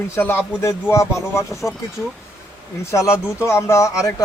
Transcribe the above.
ইনশাল্লাহ আপুদের দোয়া, ভালোবাসা সবকিছু ইনশাল্লাহ দ্রুত আমরা আরেকটা।